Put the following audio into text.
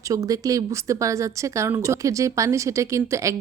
চোখ দেখলেই বুঝতে পারা যাচ্ছে, কারণ চোখের যে পানি সেটা কিন্তু।